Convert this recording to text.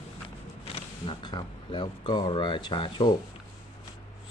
นะครับ แล้วก็ราชาโชค